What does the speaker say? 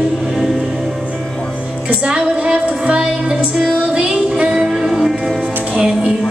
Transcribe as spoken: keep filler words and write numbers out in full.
'Cause I would have to fight until the end. Can't you?